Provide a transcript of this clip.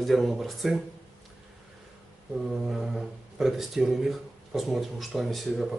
Сделаем образцы, протестируем их, посмотрим, что они себя